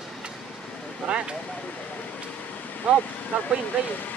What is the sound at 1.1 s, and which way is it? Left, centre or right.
Vehicle, right.